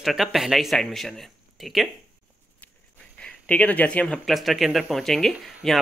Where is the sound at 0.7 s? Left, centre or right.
Centre.